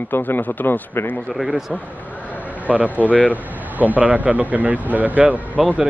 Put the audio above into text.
Entonces nosotros nos venimos de regreso para poder comprar acá lo que Mary se le había quedado. Vamos.